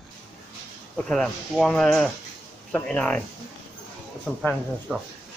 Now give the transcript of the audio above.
Look at them, 1.79 for some pens and stuff.